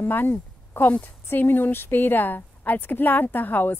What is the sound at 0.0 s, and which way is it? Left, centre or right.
Speech, left.